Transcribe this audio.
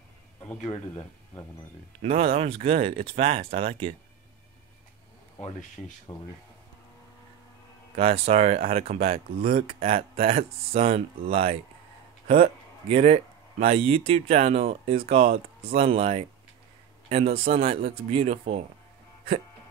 I'm gonna get rid of that one right there. No, that one's good. It's fast. I like it. Or just change color. Guys, sorry, I had to come back. Look at that sunlight. Huh? Get it? My YouTube channel is called Sunlight. And the sunlight looks beautiful.